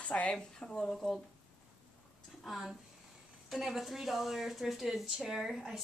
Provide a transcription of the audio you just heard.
Sorry, I have a little cold. Then I have a $3 thrifted chair. I